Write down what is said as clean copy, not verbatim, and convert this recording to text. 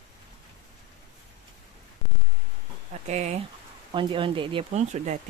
Okey, onde-onde dia pun sudah.